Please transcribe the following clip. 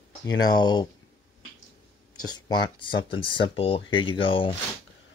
You know, just want something simple. Here you go.